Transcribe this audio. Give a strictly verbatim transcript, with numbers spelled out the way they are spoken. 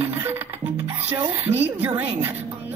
Show me your ring.